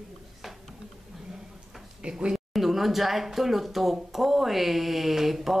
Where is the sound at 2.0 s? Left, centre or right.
Right.